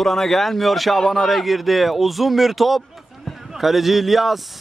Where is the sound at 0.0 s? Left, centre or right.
Centre.